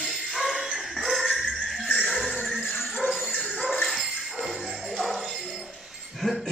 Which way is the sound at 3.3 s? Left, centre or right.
Left.